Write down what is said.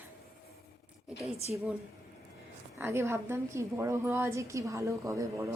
এটাই জীবন। আগে ভাবতাম কি বড় হওয়া যে কি ভালো, কবে বড়।